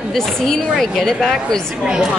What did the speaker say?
The scene where I get it back was